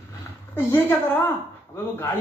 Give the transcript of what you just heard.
ये क्या करा? अबे वो गाड़ी।